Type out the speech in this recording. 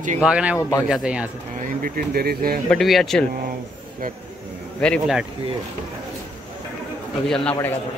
भागना है वो भाग जाते हैं यहाँ से। In between there is a but we are chill, very flat. अभी चलना पड़ेगा थोड़ा।